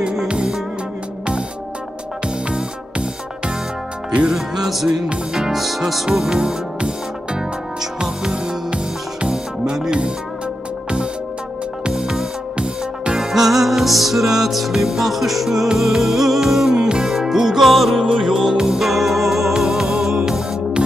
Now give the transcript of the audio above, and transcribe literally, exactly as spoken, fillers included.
Bir həzin səs olub çağırır məni. Həsrətli baxışım bu qarlı yolda.